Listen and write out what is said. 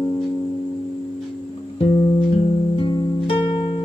(no speech)